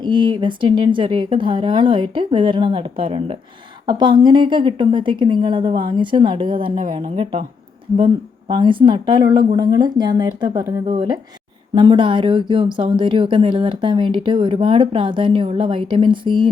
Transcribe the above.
ഈ west Indian ചെറിയൊക്കെ ധാരാളമായിട്ട് വിതരണം നടത്താറുണ്ട്. അപ്പോൾ അങ്ങനെയൊക്കെ കിട്ടുമ്പോഴത്തേക്ക് നിങ്ങളത് വാങ്ങിച്ച് നടുക തന്നെ വേണം കേട്ടോ. അപ്പം വാങ്ങിച്ച് നട്ടാലുള്ള ഗുണങ്ങൾ ഞാൻ നേരത്തെ പറഞ്ഞതുപോലെ നമ്മുടെ ആരോഗ്യവും സൗന്ദര്യവും ഒക്കെ നിലനിർത്താൻ വേണ്ടിയിട്ട് ഒരുപാട് പ്രാധാന്യമുള്ള വൈറ്റമിൻ സി.